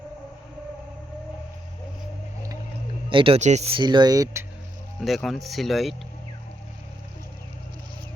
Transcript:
এটা হচ্ছে সিলোয়েট, দেখুন সিলোয়েট।